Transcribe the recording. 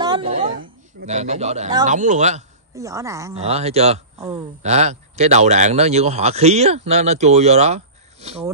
Nè, cái vỏ đạn nóng luôn á. Cái vỏ đạn đó, thấy chưa? Ừ. Đó, cái đầu đạn nó như có hỏa khí á, nó chui vô đó.